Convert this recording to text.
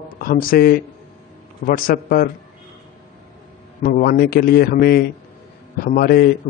हमसे व्हाट्सएप पर मंगवाने के लिए हमें हमारे।